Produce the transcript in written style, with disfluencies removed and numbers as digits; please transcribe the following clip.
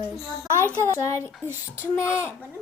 Arkadaşlar, üstüme.